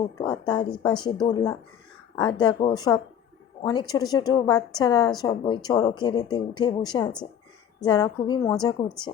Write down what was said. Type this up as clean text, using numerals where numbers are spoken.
আর তারই পাশে দোলনা। আর দেখো সব অনেক ছোট ছোট বাচ্চারা সব ওই চড়কের এতে উঠে বসে আছে, যারা খুবই মজা করছে।